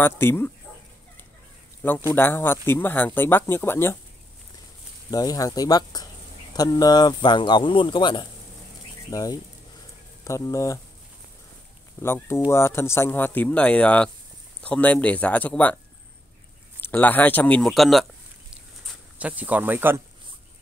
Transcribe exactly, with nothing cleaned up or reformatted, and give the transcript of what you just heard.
Tím. Long tu đá hoa tím hàng Tây Bắc nhé các bạn nhé. Đấy, hàng Tây Bắc, thân vàng óng luôn các bạn ạ. Đấy, thân long tu thân xanh hoa tím này hôm nay em để giá cho các bạn là hai trăm nghìn một cân ạ. Chắc chỉ còn mấy cân.